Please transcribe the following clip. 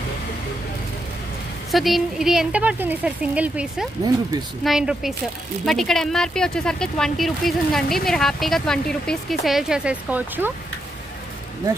So ఇది ఎంత పడుతుంది sir single piece? 9 rupees. 9 rupees. But ఇక్కడ ఎంఆర్పి వచ్చేసరికి 20 రూపీస్ ఉందండి. మీరు హ్యాపీగా 20 రూపీస్కి సేల్ చేసేసుకోవచ్చు. నెక్స్ట్.